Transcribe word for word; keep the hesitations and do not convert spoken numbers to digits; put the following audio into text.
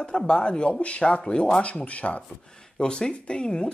Trabalho, é algo chato. Eu acho muito chato. Eu sei que tem muitas